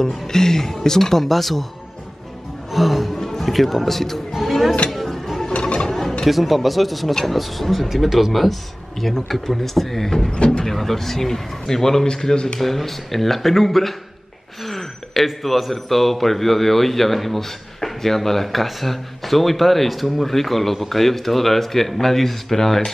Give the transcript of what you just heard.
Es un pambazo. Yo quiero pambacito. ¿Quieres un pambazo? Estos son los pambazos. Unos centímetros más y ya no quepo en este elevador simi. Y bueno, mis queridos delteros, en la penumbra, esto va a ser todo por el video de hoy. Ya venimos llegando a la casa. Estuvo muy padre y estuvo muy rico los bocadillos y todo. La verdad es que nadie se esperaba eso.